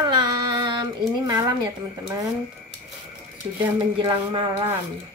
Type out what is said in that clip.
Malam, ini malam ya teman-teman. Sudah menjelang malam.